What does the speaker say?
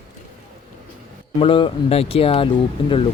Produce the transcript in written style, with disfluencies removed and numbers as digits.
നമ്മൾ ഉണ്ടാക്കിയ ആ ലൂപ്പിന്റെ ഉള്ളിൽ.